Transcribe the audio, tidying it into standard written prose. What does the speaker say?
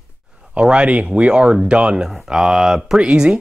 Alrighty, we are done. Pretty easy.